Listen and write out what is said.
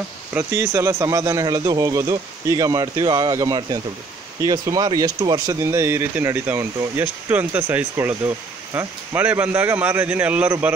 ಪ್ರತಿ ಸಲ ಸಮಾಧಾನ ಹೇಳೋದು, ಹೋಗೋದು, ಈಗ ಮಾಡ್ತೀವಿ ಆಗ ಮಾಡ್ತೀವಿ ಅಂತ ಹೇಳ್ಬಿಟ್ಟು. ಈಗ ಸುಮಾರು ಎಷ್ಟು ವರ್ಷದಿಂದ ಈ ರೀತಿ ನಡೀತಾ ಉಂಟು, ಎಷ್ಟು ಅಂತ ಸಹಿಸ್ಕೊಳ್ಳೋದು? ಮಳೆ ಬಂದಾಗ ಮಾರನೇ ದಿನ ಎಲ್ಲರೂ.